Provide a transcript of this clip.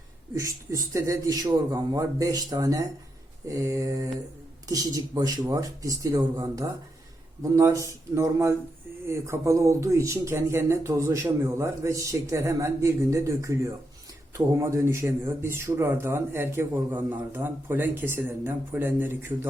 Üstte de dişi organ var. 5 tane dişicik başı var pistil organda. Bunlar normal kapalı olduğu için kendi kendine tozlaşamıyorlar ve çiçekler hemen bir günde dökülüyor. Tohuma dönüşemiyor. Biz şuralardan, erkek organlardan, polen keselerinden polenleri kürde